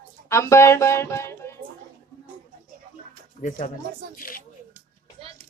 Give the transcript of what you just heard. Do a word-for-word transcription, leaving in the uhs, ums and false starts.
Amber.